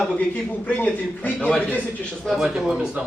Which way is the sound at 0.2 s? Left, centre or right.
Left.